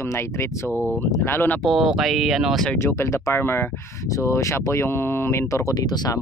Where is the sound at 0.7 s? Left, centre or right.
Left.